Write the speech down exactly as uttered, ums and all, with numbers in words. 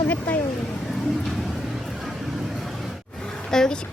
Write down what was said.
했다요. 나 여기.